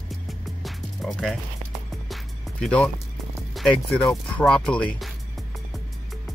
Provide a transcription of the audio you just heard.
Okay? If you don't exit out properly,